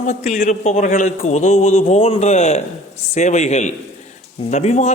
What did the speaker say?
சிரமத்தில் இருப்பவர்களுக்கு உதவுவது போன்ற சேவைகள் நபிமார்.